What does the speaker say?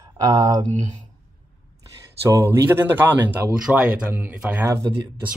So leave it in the comment. I will try it, and if I have the